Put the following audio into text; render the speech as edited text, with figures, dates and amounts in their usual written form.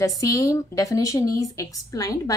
The same definition is explained by